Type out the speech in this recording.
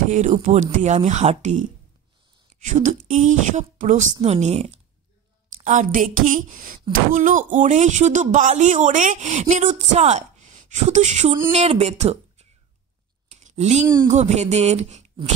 উপর দিয়ে আমি হাঁটি শুধু এই সব প্রশ্ন নিয়ে, আর দেখি ধুলো ওড়ে, শুধু বালি ওড়ে নিরুৎসাহ, শুধু শূন্যের ভেতর লিঙ্গভেদের।